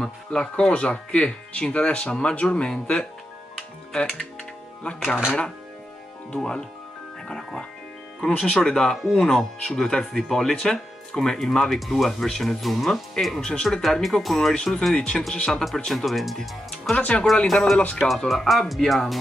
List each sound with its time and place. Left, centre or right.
0.0 s speech: centre
6.3 s speech: centre
15.3 s speech: centre
15.9 s speech: centre
16.9 s speech: left
17.5 s speech: centre